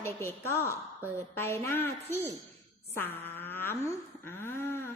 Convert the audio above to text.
เด็กๆก็เปิดไปหน้าที่ 3